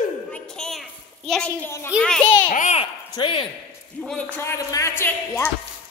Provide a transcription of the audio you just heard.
I can't. Yes, you did. All right, Trin, you want to try to match it? Yep.